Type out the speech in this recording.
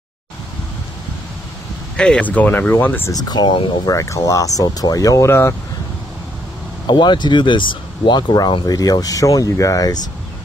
Hey, how's it going, everyone? This is Kong over at Colossal Toyota. I wanted to do this walk around video showing you guys